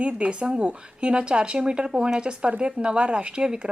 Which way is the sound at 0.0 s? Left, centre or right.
Right.